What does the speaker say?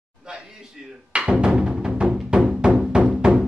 Not easy.